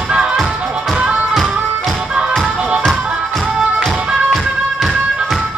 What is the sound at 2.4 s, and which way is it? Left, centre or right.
Music, centre.